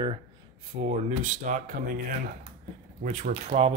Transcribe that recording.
For new stock coming in, which we're probably